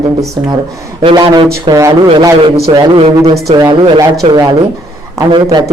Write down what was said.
Content ఇస్తున్నారు. ఎలా నేర్చుకోవాలి, ఎలా ఏది చేయాలి, ఏ వీడియోస్ చేయాలి, ఎలా చేయాలి అనేది ప్రతి.